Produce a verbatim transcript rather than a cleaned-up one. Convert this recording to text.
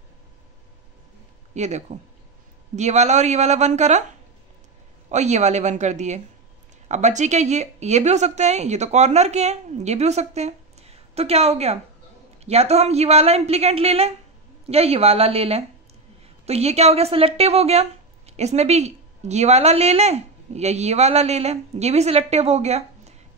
ये देखो, ये वाला और ये वाला वन करा और ये वाले वन कर दिए। अब बच्चे क्या ये ये भी हो सकते हैं, ये तो कॉर्नर के हैं, ये भी हो सकते हैं। तो क्या हो गया, या तो हम ये वाला इम्प्लीकेंट ले लें या ये वाला ले लें। तो ये क्या हो गया, सिलेक्टिव हो गया। इसमें भी ये वाला ले लें या ये वाला ले लें, ये भी सिलेक्टिव हो गया।